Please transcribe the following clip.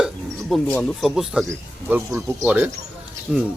বন্ধু বান্ধব সব বসে থাকে, গল্প টল্প করে।